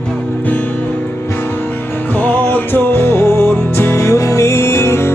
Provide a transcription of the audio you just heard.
ขอโทษที่วันนี้